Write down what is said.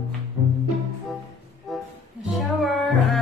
Shower.